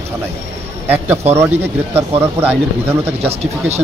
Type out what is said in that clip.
থানায় একটা ফরওয়ার্ডিংয়ে গ্রেপ্তার করার পর আইনের বিধানও তাকে জাস্টিফিকেশন।